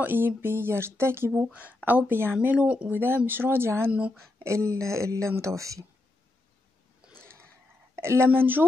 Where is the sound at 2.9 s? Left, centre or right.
Right.